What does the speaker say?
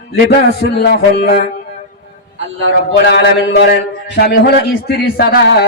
লিবাসুল লাহুন্না। আল্লাহ রাব্বুল আলামিন বলেন, স্বামী হলো স্ত্রীর চাদর।